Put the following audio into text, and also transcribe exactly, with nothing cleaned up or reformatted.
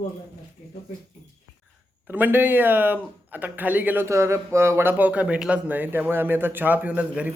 तर मंडळी, अं, आता खाली गेलो तर प- वडापाव काय भेटलाच नाही, त्यामुळे आम्ही आता चहा पिऊनच घरी.